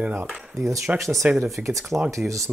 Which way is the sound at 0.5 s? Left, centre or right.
Right.